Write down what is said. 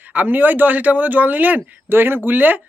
আপনি ওই 10 লিটার মতো জল নিলেন, তো এখানে গুললে।